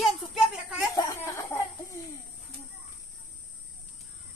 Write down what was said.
Supia भी रखा है।